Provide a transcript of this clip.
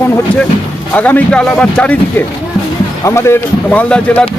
হচ্ছে। আগামীকাল আবার চারিদিকে আমাদের মালদা জেলার।